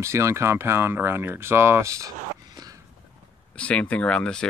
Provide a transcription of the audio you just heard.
Sealing compound around your exhaust. Same thing around this